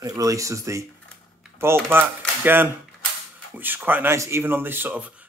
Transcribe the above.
And it releases the bolt back again, which is quite nice, even on this sort of